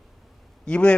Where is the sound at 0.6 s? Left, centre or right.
Centre.